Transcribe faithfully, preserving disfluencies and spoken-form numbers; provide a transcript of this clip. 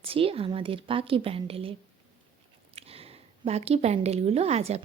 আমাদের বাকি প্যান্ডেলে। বাকি প্যান্ডেলগুলো আজ।